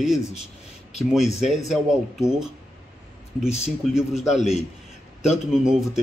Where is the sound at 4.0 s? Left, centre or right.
Centre.